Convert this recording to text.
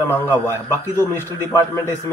मांगा हुआ है। बाकी जो मिनिस्ट्री डिपार्टमेंट है इसमें।